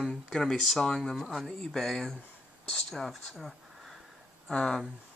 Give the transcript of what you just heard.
I'm going to be selling them on eBay and stuff, so.